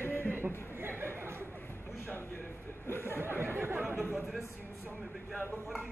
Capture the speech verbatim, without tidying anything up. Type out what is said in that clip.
گوشم گرفته. فکر کنم به خاطر سینوسامه، به گرد و خاک.